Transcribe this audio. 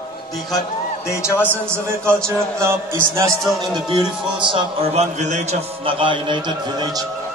The Chakhesang Züve Cultural Club is nestled in the beautiful suburban village of Naga United Village.